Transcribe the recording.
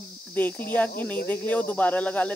देख लिया कि नहीं देख लिया, वो दोबारा लगा लेते।